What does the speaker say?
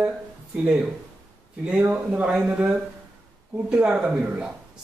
ഫിലയോ. ഫിലയോ എന്ന് പറയുന്നത് കൂട്ടുകാർ തമ്മിലുള്ള,